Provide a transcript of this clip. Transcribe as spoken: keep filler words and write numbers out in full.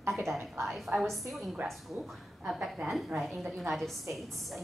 Academic life. I was still in grad school uh, back then, right, in the United States.